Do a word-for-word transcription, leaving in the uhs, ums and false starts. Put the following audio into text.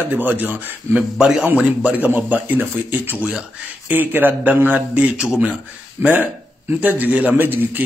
De b'a jigin, mais barika, an kɔni barika ma ban i n'a fɔ e cogoya, e kɛra dangaden ye cogo min na. Mais n tɛ jigin e la, n bɛ jigin.